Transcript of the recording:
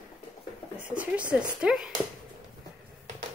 This is her sister.